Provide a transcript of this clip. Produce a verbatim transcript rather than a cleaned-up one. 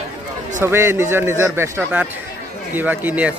চবেই নিজৰ নিজৰ ব্যস্ততাত কিবা কিনি আছে।